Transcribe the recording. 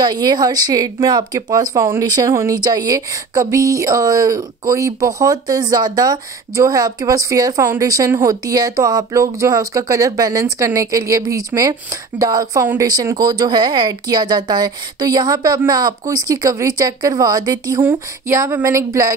चाहिए, हर शेड में आपके पास फाउंडेशन होनी चाहिए। कभी कोई बहुत ज़्यादा जो है आपके पास फेयर फाउंडेशन होती है तो आप लोग जो है उसका कलर बैलेंस करने के लिए बीच में डार्क फाउंडेशन को जो है ऐड किया जाता है। तो यहाँ पे अब मैं आपको इसकी कवरेज चेक करवा देती हूँ। यहाँ पे मैंने एक ब्लैक